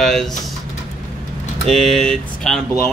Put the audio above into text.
It's kind of blowing.